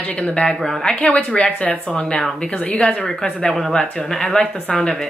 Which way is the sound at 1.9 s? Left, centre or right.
Left.